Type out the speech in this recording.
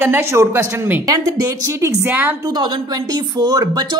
करना है short question में। 10th date sheet exam 2024। बच्चों।